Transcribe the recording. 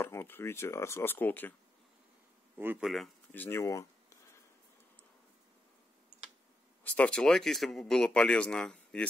Вот видите, осколки выпали из него. Ставьте лайк, если было полезно.